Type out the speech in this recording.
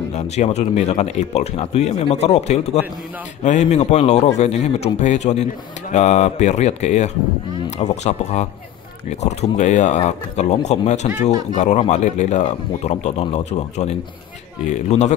An siam a chu mi kan ei pawlh thin a tui em em a ka rawp thei lutuk a hei hming a pawh in lo rawp ve aniang hemi tum phei hi chuanin per riat ka ei a a vawksa pawh kha khawr thum ka ei a ka lawm khawp mai a chhan chu Garo ramah let leh ila hmuh tur a awm tawh dawn lo chuvang chuanin ih luna vek.